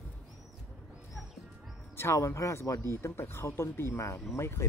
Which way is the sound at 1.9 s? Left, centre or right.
Left.